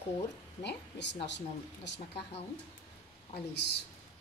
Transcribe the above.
Cor, né? Nesse nosso macarrão. Olha isso.